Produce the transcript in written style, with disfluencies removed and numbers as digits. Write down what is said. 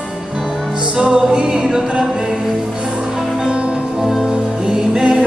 Sorrir outra vez e melhor.